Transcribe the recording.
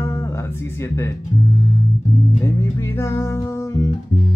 Al Si7. De mi vida.